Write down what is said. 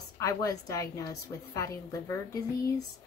I was diagnosed with fatty liver disease.